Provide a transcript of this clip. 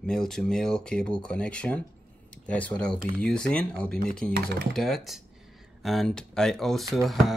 Male to male cable connection. That's what I'll be using. I'll be making use of that. And I also have